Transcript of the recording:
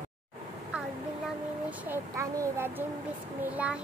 अऊज़ुबिल्लाहि मिनश-शैतानिर रजीम। बिस्मिल्लाहिर।